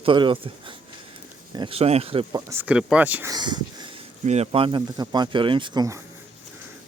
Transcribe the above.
Повторювати. Якщо я скрипач біля пам'ятника Папі Римському.